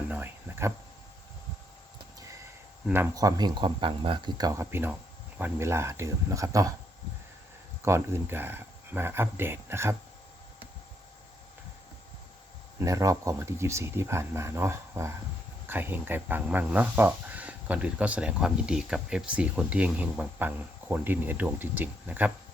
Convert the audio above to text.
หน่อยนะครับ นำความเฮงความปังมาคือเก่าครับพี่น้องวันเวลาเดิมนะครับเนาะ ก่อนอื่นก็มาอัปเดตนะครับ ในรอบของวันที่ 24 ที่ผ่านมาเนาะว่าใครเฮงใครปังมั่งเนาะก็ก่อนอื่นก็แสดงความยินดีกับ FC คนที่เฮงเฮงปังปังคนที่เหนือดวงจริงๆนะครับ